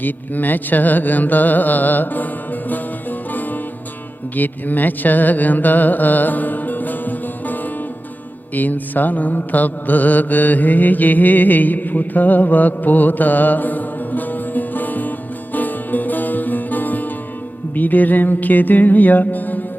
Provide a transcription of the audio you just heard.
Gitme çağında, gitme çağında, insanın taptığı puta bak puta. Bilirim ki dünya.